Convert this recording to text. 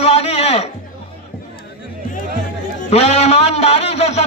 वाली है, यह ईमानदारी से।